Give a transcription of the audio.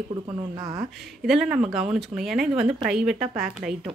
கொடுக்கணுன்னா இதெல்லாம் நம்ம கவனிச்சுக்கணும். ஏன்னா இது வந்து ப்ரைவேட்டாக பேக்டு ஐட்டம்.